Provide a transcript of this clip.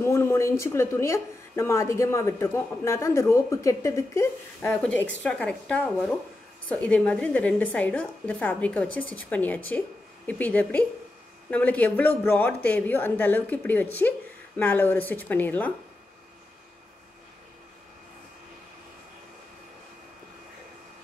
3-3 இன்ச்சுக்குள்ளே துணியை நம்ம அதிகமாக விட்டுருக்கோம். அப்படின்னா தான் அந்த ரோப்பு கெட்டதுக்கு கொஞ்சம் எக்ஸ்ட்ரா கரெக்டாக வரும். ஸோ இதே மாதிரி இந்த ரெண்டு சைடும் இந்த ஃபேப்ரிக்கை வச்சு ஸ்டிச் பண்ணியாச்சு. இப்போ இது எப்படி நம்மளுக்கு எவ்வளோ ப்ராட் தேவையோ அந்த அளவுக்கு இப்படி வச்சு மேலே ஒரு ஸ்டிச் பண்ணிடலாம்.